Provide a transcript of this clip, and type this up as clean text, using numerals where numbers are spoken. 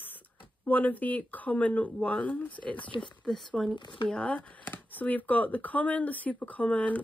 One of the common ones, it's just this one here. So we've got the common, the super common,